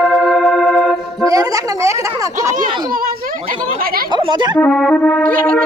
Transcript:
মেয়েকে দেখ না, মেয়েকে দেখ না, কি হাসি হাসি। ও মজা।